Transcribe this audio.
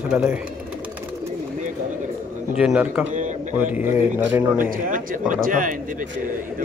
से पहले ये नर का और ये नर इन्होंने पकड़ा था।